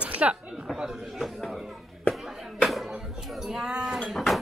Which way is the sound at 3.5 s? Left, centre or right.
Centre.